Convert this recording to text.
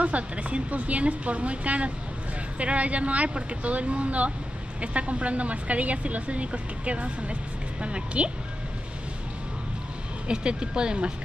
A 300 yenes por muy caras. Pero ahora ya no hay porque todo el mundo está comprando mascarillas y los únicos que quedan son estos que están aquí. Este tipo de mascarillas.